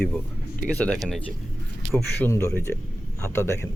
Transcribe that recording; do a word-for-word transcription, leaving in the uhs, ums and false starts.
দিব, ঠিক আছে? দেখেন এই যে খুব সুন্দর, এই যে হাতা দেখেন।